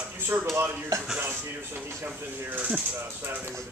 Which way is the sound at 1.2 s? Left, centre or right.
Right.